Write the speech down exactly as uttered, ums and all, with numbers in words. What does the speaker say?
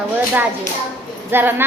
व दाजी जरा.